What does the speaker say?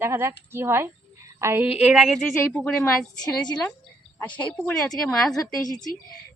দেখা যাক কি হয়। আর এর আগে যে যেই পুকুরে মাছ ছেড়েছিলাম, আর সেই পুকুরে আজকে মাছ ধরতে এসেছি।